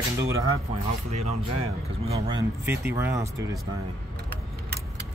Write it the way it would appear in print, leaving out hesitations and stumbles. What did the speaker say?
I can do with a Hi-Point. Hopefully it don't jam, because we're gonna run 50 rounds through this thing.